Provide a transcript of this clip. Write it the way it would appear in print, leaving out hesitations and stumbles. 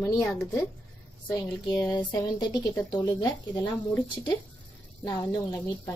மணி ஆகுது. ஸோ எங்களுக்கு 7:30 கிட்ட தொழுகை. இதெல்லாம் முடிச்சுட்டு நான் வந்து உங்களை மீட் பண்ணுறேன்.